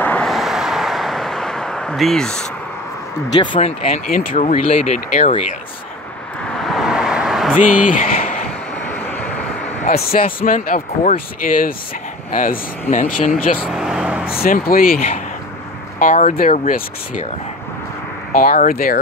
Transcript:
These different and interrelated areas. The assessment, of course, is, as mentioned, just simply, are there risks here? Are there